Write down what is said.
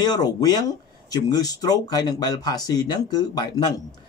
រវាងជំងឺ stroke ហើយនិង Bell palsy ហ្នឹងគឺបែបហ្នឹង។